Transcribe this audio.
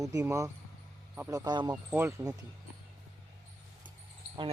સુધીમાં આપણે કાંઈ આમાં ફોલ્ટ નથી. અને.